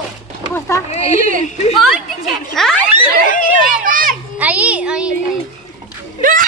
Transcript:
¿Cómo está? Ahí. Ahí, ahí, ahí.